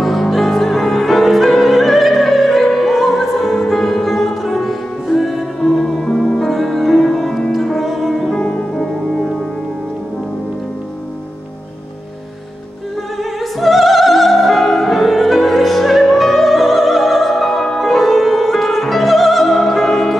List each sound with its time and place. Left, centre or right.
0.0 s opera: centre
8.4 s music: left
8.7 s music: centre
13.2 s opera: centre